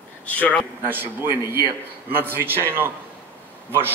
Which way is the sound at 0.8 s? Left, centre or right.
Right.